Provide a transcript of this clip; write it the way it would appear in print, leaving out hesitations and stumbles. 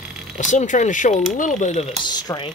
So I'm trying to show a little bit of its strength.